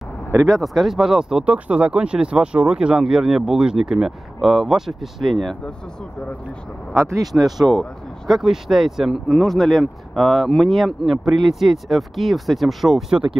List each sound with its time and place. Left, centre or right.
0.5 s speech: centre
6.9 s speech: right
7.3 s speech: centre